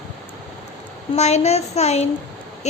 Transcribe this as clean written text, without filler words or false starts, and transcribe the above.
Minus sin.